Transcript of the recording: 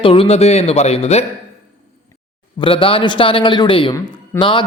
തൊഴുന്നത് എന്ന് പറയുന്നത്. വ്രതാനുഷ്ഠാനങ്ങളിലൂടെയും.